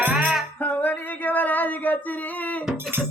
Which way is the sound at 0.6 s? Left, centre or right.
Left.